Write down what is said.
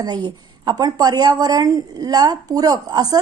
नाहीये. आपण पर्यावरणला पूरक असं.